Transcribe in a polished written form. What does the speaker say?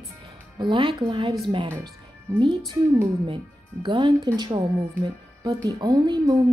Black Lives Matters, Me Too movement, gun control movement, but the only movement.